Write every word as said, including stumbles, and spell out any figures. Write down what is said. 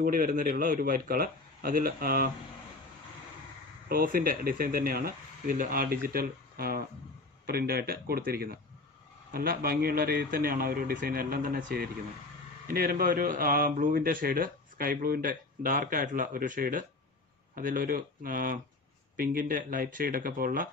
കൂടി വരുന്ന രീതിയിലുള്ള ഒരു വൈറ്റ് കളർ. അതിൽ റോസിന്റെ ഡിസൈൻ തന്നെയാണ് ഇതിൽ ആ ഡിജിറ്റൽ പ്രിന്റായിട്ട് കൊടുത്തിരിക്കുന്നത്. നല്ല ഭംഗിയുള്ള രീതിയിൽ തന്നെയാണ് ആ ഒരു ഡിസൈൻ എല്ലാം തന്നെ ചെയ്തിരിക്കുന്നത്. ഇനി വരുമ്പോൾ ഒരു ബ്ലൂവിന്റെ ഷെയ്ഡ്, സ്കൈ ബ്ലൂവിന്റെ ഡാർക്ക് ആയിട്ടുള്ള ഒരു ഷെയ്ഡ്, അതിലൊരു പിങ്കിന്റെ ലൈറ്റ് ഷെയ്ഡൊക്കെ പോലുള്ള.